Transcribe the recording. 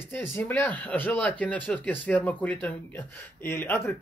Земля желательно все-таки с вермикулитом или